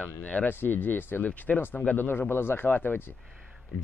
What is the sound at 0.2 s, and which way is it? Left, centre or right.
Speech, left.